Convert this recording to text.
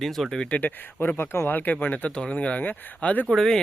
அப்படின்னு சொல்லிட்டு விட்டுட்டு ஒரு பக்கம் வாழ்க்கை பயணத்தை தொடங்குறாங்க. அது கூடவே.